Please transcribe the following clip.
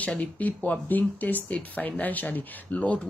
People are being tested financially. Lord,